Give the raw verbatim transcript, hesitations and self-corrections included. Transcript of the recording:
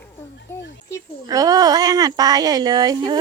พี่ภูมิ เออ ให้อาหารปลาใหญ่เลย